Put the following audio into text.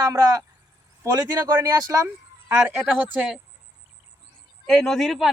আমরা পলিথিনে করে নিয়ে আসলাম। আর এটা হচ্ছে এই নদীর পানি।